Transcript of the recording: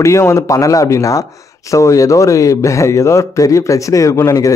அப்படியும் வந்து பண்ணலை அப்படின்னா ஸோ ஏதோ ஒரு பெரிய பிரச்சனை இருக்கும்னு நினைக்கிறேன்.